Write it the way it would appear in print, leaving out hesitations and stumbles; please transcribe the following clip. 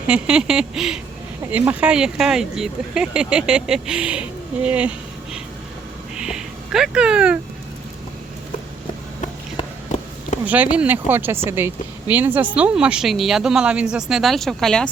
І махає хай, дід. Є. Ку-ку. Вже він не хоче сидіти. Він заснув в машині. Я думала, він засне далі в коляску.